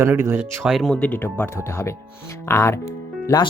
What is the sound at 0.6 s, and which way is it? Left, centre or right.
Speech, centre.